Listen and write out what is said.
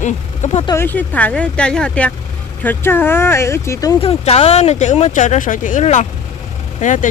Có bao tôi sẽ thả ra cho họ tiền. Trời trời, chỉ tung trong chợ này chỉ mới chờ ra sợ chỉ lòng. Bây giờ.